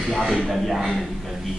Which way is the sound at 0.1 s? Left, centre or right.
Centre.